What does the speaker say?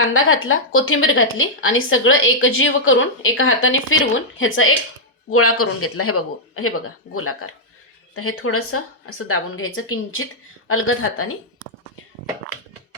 कांदा घातला, कोथिंबीर घातली आणि सगळं एकजीव करून एका हाताने फिरवून ह्याचा एक गोळा करून घेतला. हे बघा गोलाकार. तर हे थोडंसं असं दाबून घ्यायचं किंचित अलगद हाताने.